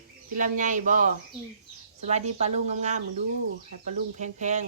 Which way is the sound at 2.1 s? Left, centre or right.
Right.